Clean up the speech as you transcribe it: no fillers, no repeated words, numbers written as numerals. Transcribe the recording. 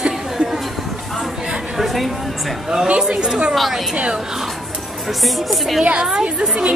First name? Sam. He sings to Aurora too. First name? Yes, he's the singing.